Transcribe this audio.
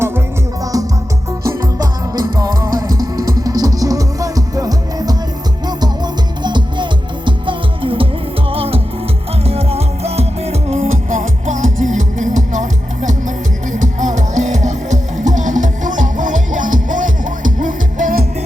บอกให้รีบตามมันขึ้นบ้านไปก่อน ชูๆมันก็ให้มันก็บอกว่ามีกับแย่งบ้าอยู่ในห้องนอนไอ้เราก็ไม่รู้มาก่อนว่าที่อยู่ในห้องนอนนั้นมันคืออะไร เพื่อนมันก็บอกว่าอยากเด้มึงก็เดิน